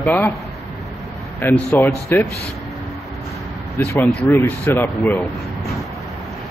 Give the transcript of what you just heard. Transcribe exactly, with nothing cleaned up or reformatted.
Bar and side steps. This one's really set up well.